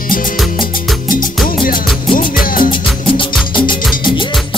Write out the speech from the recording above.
Cumbia, cumbia.